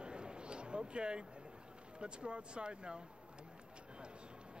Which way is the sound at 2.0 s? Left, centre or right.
Right.